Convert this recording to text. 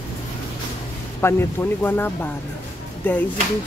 Panetone Guanabara, R$ 10,29.